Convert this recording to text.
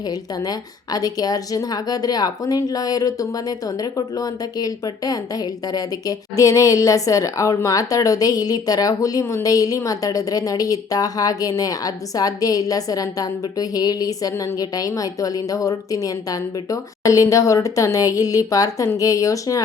ಹೇಳ್ತಾನೆ. ಅದಕ್ಕೆ ಅರ್ಜುನ್, ಹಾಗಾದರೆ ಅಪೋನೆಂಟ್ ಲಾಯರು ತುಂಬಾನೇ ತೊಂದರೆ ಕೊಟ್ಲು ಅಂತ ಕೇಳ್ಪಟ್ಟೆ ಅಂತ ಹೇಳ್ತಾರೆ. ಅದಕ್ಕೆ ಅದೇನೇ ಇಲ್ಲ ಸರ್, ಅವಳು ಮಾತಾಡೋದೇ ಇಲಿ ಥರ, ಹುಲಿ ಮುಂದೆ ಇಲಿ ಮಾತಾಡಿದ್ರೆ ನಡೆಯುತ್ತಾ? ಹಾಗೇನೆ ಅದು ಸಾಧ್ಯ ಇಲ್ಲ ಸರ್ ಅಂತ ಅಂದ್ಬಿಟ್ಟು ಹೇಳಿ ಸರ್, ನನಗೆ ಟೈಮ್ ಆಯಿತು, ಅಲ್ಲಿಂದ ಹೊರಡ್ತೀನಿ ಅಂತ ಅಂದ್ಬಿಟ್ಟು ಅಲ್ಲಿಂದ ಹೊರಡ್ತಾನೆ. ಇಲ್ಲಿ ಪಾರ್ಥನ್ಗೆ ಯೋಚನೆ.